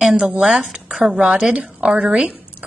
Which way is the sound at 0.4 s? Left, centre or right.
Centre.